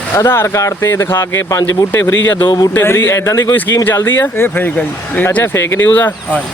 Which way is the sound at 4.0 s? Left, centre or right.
Left.